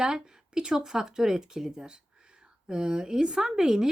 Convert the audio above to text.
Birçok faktör etkilidir. İnsan beyni.